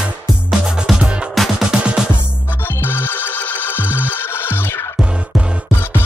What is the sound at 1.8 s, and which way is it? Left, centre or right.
Music, centre.